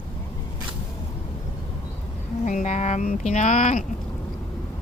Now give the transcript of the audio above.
ทางดำพี่น้อง